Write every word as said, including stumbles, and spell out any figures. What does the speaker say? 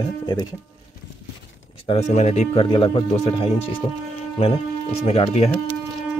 ये देखिए इस तरह से मैंने डीप कर दिया, लगभग दो से ढाई इंच इसको मैंने इसमें गाड़ दिया है।